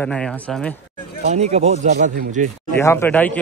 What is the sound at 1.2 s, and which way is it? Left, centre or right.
Speech, centre.